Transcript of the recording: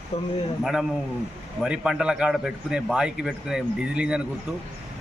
మనము వరి పంటల కాడ పెట్టుకునే బావికి పెట్టుకునే డీజిల్ ఇంజన్ గుర్తు.